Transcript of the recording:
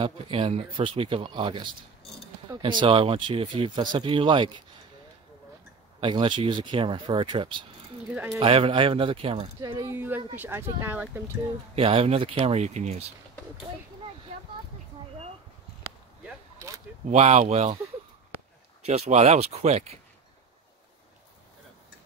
Up in the first week of August. Okay. And so I want you, if that's something you like, I can let you use a camera for our trips. I have another camera. Because I know you like the picture I take and I like them too. Yeah, I have another camera you can use. Wait, can I jump off the tightrope? Yeah, want to. Wow, Will. Just wow, that was quick.